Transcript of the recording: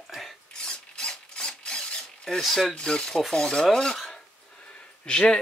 Et celle de profondeur. J'ai